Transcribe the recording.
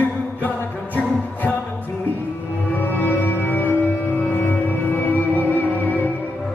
Gonna come true, coming to me.